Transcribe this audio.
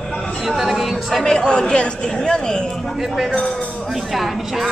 Yun talaga yung Eh, may audience din yun eh. Eh, pero Hindi siya.